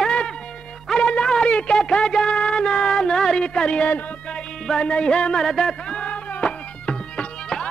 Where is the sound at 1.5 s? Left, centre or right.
Left.